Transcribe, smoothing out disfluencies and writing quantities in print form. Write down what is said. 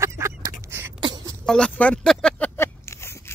All up under.